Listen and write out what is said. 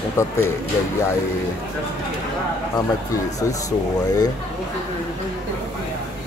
โฮตาเตะใหญ่ๆ ฮามาจิสวยๆ